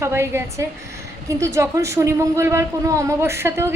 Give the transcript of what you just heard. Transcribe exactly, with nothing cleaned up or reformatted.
সবাই গেছে। কিন্তু যখন শনি মঙ্গলবার কোনো অমাবস্যাতেও।